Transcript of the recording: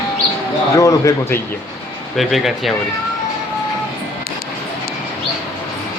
જો ઓલું ભેગું થઈ ગયું, બે ભેગા થયા વળી.